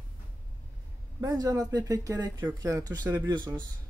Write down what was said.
Bence anlatmaya pek gerek yok. Yani tuşları biliyorsunuz.